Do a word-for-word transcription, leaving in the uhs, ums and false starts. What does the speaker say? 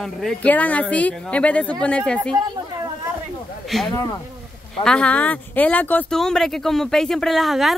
Quedan así en vez de suponerse así. Ajá, es la costumbre que como Pey siempre las agarra.